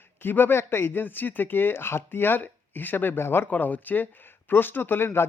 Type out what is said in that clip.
কিভাবে একটা এজেন্সি থেকে হাতিয়ার হিসেবে ব্যবহার করা হচ্ছে, প্রশ্ন তোলেন।